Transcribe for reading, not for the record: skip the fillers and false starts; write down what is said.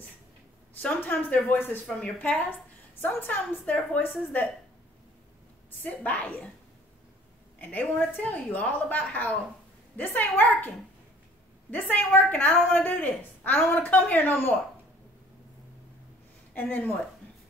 Sometimes they're voices from your past. Sometimes they're voices that sit by you. And they want to tell you all about how this ain't working. This ain't working. I don't want to do this. I don't want to come here no more. And then what?